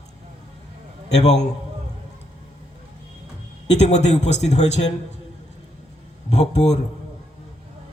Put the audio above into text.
এবং ইতিমধ্যে উপস্থিত হয়েছেন ভোগপুর।